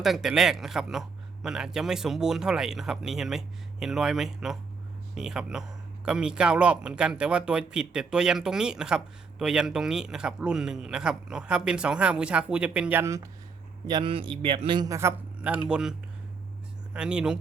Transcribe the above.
ตั้งแต่แรกนะครับเนาะมันอาจจะไม่สมบูรณ์เท่าไหร่นะครับ นี่เห็นไหมเห็นรอยไหมเนาะ นี่ครับเนาะก็มี9รอบเหมือนกัน แต่ว่าตัวผิดแต่ตัวยันตรงนี้นะครับ ตัวยันตรงนี้นะครับ รุ่นหนึ่งนะครับเนาะถ้าเป็น25บูชาครูจะเป็นยันอีกแบบหนึ่งนะครับ ด้านบน อันนี้หลวง